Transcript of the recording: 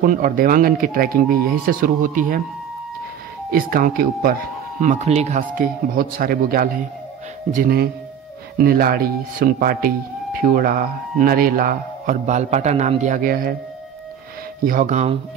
कुंड और देवांगन की ट्रैकिंग भी यहीं से शुरू होती है। इस गांव के ऊपर मखमली घास के बहुत सारे बुग्याल हैं, जिन्हें निलाड़ी, सुनपाटी, फ्यूड़ा, नरेला और बालपाटा नाम दिया गया है। यह गांव